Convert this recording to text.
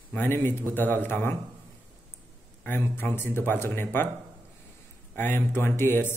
My name is Buddhalal Tamang. I am from Sindhupalchok, Nepal. I am 20 years